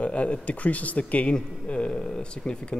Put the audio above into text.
It decreases the gain significantly.